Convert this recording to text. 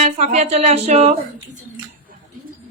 সাফিয়া চলে আসো।